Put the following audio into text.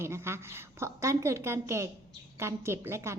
นะคะ เพราะการเกิดการแก่การเจ็บและการ